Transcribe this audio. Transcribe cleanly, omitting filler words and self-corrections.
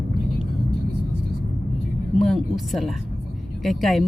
เมืองอุปซอลาใกล้ๆ